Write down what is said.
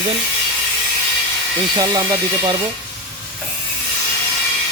ইনশাআল্লাহ আমরা দিতে পারবো।